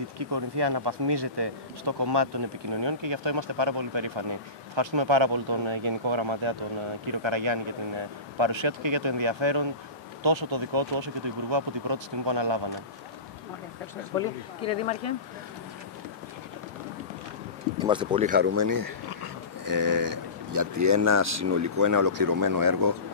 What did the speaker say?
Δυτική Κορινθία αναβαθμίζεται στο κομμάτι των επικοινωνιών και γι' αυτό είμαστε πάρα πολύ περήφανοι. Ευχαριστούμε πάρα πολύ τον Γενικό Γραμματέα, τον κύριο Καραγιάννη, για την παρουσία του και για το ενδιαφέρον τόσο το δικό του όσο και του Υπουργού από την πρώτη στιγμή που αναλάβανε. Ωραία, ευχαριστούμε πολύ. Κύριε Δήμαρχε. Είμαστε πολύ χαρούμενοι γιατί ένα συνολικό, ένα ολοκληρωμένο έργο.